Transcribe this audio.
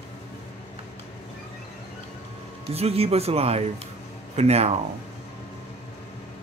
This will keep us alive for now.